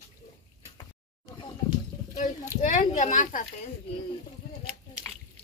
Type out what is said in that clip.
মাছ আছে।